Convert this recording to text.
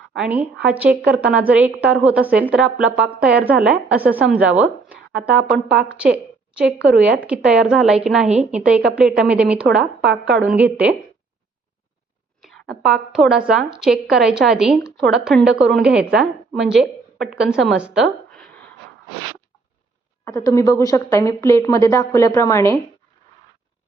आणि हा चेक करताना जर एक तार होत असेल तर आपला पाक तयार झाला आहे असं समजावं. आता आपण पाक चेक करूयात की तयार झाला आहे की नाही. इथं एका प्लेटामध्ये मी थोडा पाक काढून घेते. पाक थोडासा चेक करायच्या आधी थोडा थंड करून घ्यायचा, म्हणजे पटकन समजतं. आता तुम्ही बघू शकता मी प्लेटमध्ये दाखवल्याप्रमाणे.